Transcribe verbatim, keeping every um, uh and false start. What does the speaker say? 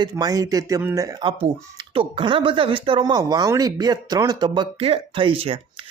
માહિતી તેમને આપું તો ઘણા બધા વિસ્તારોમાં વાવણી બે ત્રણ તબક્કે થઈ છે.